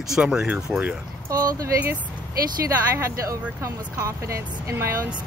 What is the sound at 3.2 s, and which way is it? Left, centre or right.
Speech, right.